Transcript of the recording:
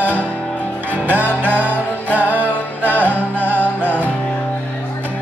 Na, na, na, na, na, na.